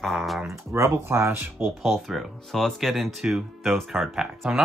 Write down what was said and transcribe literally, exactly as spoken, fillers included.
um, Rebel Clash will pull through. So let's get into those card packs. I'm not